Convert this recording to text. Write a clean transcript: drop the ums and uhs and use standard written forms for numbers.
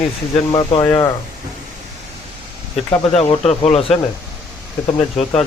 સિઝનમાં તો અહીંયા એટલા બધા વોટરફોલ હશે ને કે તમને જોતા.